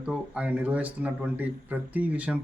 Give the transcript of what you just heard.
ఆయన నిర్వహిస్తున్నటువంటి ప్రతి విషయం.